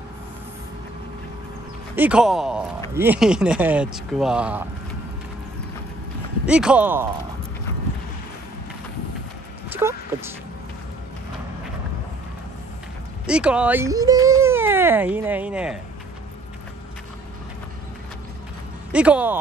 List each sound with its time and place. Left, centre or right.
2.0 s speech: centre
6.4 s speech: centre
9.7 s a sound: centre
13.3 s speech: centre
18.9 s speech: centre